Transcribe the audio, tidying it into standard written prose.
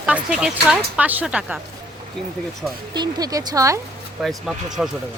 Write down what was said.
5 থেকে 6 500 টাকা। 3 থেকে 6। 3 থেকে 6। প্রাইস মাত্র 600 টাকা।